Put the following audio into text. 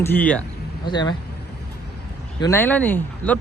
ทีอ่ะ เข้าใจไหม อยู่ไหนแล้วนี่รถ